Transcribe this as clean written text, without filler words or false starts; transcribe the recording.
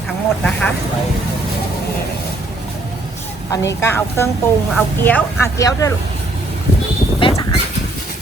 ทั้งหมดนะคะ ตอนนี้ก็เอาเครื่องปรุง เอาเกี๊ยวอ่ะเกี๊ยวด้วยลูก แม่จ๋า